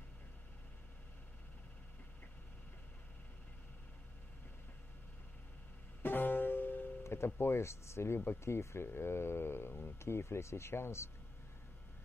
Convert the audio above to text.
Это поезд либо Киев-Лисичанск.